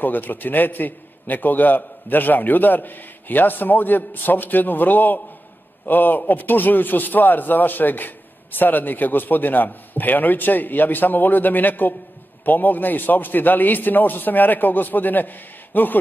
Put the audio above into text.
Nekoga trotineti, nekoga državni udar. Ja sam ovdje saopštio jednu vrlo optužujuću stvar za vašeg saradnika, gospodina Pejanovića, i ja bih samo volio da mi neko pomogne i saopšti da li je istina ovo što sam ja rekao, gospodine Nuhović.